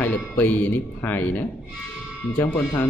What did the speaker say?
លើ2នេះ pi ណា។ អញ្ចឹងបងថា